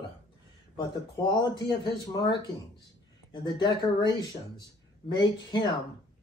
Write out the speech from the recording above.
But the quality of his markings and the decorations make him